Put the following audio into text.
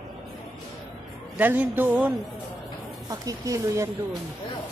Dalhin doon. Pakikilo yan doon.